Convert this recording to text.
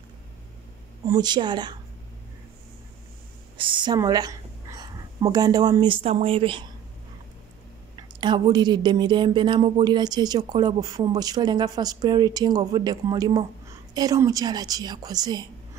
Omukyala Samula, muganda wa Mr Mwebe, abuuliridde Mirembe n'amubuulira ki ekyokukola obufumbo kitwale nga first priority ng'ovudde ku mulimu, era omukyala kye yakoze.